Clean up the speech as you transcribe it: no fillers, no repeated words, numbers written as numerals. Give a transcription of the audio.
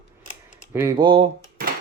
그리고